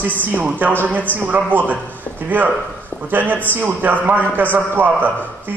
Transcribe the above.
Все силы, у тебя уже нет сил работать. У тебя нет сил, у тебя маленькая зарплата. Ты